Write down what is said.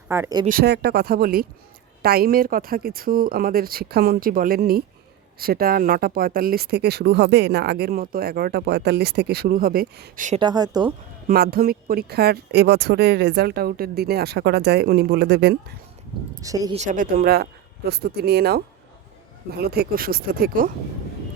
আর এ বিষয়ে একটা কথা বলি, টাইমের কথা কিছু আমাদের শিক্ষামন্ত্রী বলেননি, সেটা 9:45 থেকে শুরু হবে না আগের মতো 11:45 থেকে শুরু হবে, সেটা হয়তো মাধ্যমিক পরীক্ষার এবছরের রেজাল্ট আউটের দিনে আশা করা যায় উনি বলে দেবেন। সেই হিসাবে তোমরা প্রস্তুতি নিয়ে নাও। ভালো থেকো, সুস্থ থেকো।